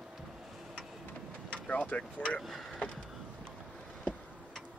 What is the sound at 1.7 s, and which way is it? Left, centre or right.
Speech, left.